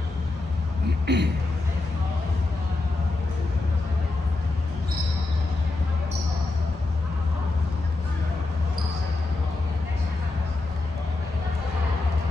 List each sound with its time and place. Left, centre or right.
1.0 s speech: right